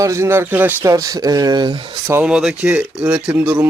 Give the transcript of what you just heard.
Haricinde arkadaşlar salmadaki üretim durumu.